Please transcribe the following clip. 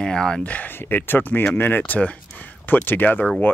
And it took me a minute to put together what